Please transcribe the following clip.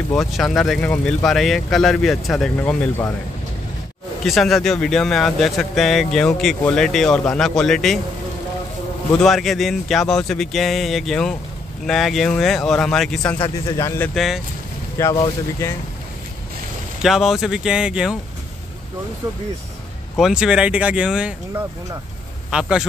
बहुत शानदार देखने को मिल पा रही है, कलर भी अच्छा देखने को मिल पा रहा है। किसान साथियों, वीडियो में आप देख सकते हैं गेहूं की क्वालिटी और दाना क्वालिटी। बुधवार के दिन क्या भाव से बिके हैं ये गेहूं, नया गेहूं है और हमारे किसान साथी से जान लेते हैं क्या भाव से बिके हैं। क्या भाव से बिके हैं ये गेहूँ? 2420। कौन सी वैरायटी का गेहूँ है? पूना। आपका?